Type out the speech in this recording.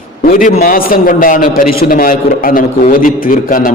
ഒരു മാസം കൊണ്ടാണ് പരിശുദ്ധമായ ഖുർആൻ നമുക്ക് ഓതി തീർക്കാൻ.